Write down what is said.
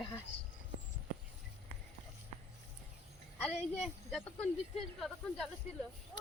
হাঁস। আর এই যে যতক্ষণ বৃষ্টি হয়েছে ততক্ষণ জলে ছিল।